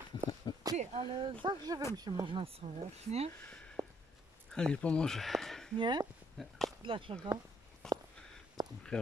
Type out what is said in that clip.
Ty, ale za drzewem się można schować, nie? Ale nie pomoże. Nie? Dlaczego?